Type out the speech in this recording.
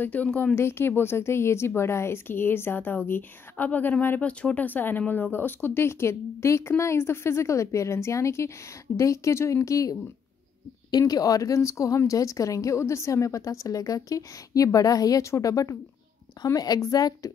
सकते हैं, उनको हम देख के ही बोल सकते हैं ये जी बड़ा है, इसकी एज ज़्यादा होगी। अब अगर हमारे पास छोटा सा एनिमल होगा, उसको देख के, देखना is the physical appearance, यानी कि देख के जो इनके ऑर्गन्स को हम जज करेंगे, उधर से हमें पता चलेगा कि ये बड़ा है या छोटा। बट हमें एग्जैक्ट।